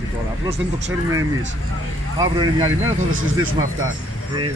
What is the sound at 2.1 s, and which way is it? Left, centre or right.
Speech, centre.